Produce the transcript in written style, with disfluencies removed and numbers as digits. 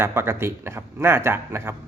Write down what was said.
ปกตินะครับ น่าจะนะครับ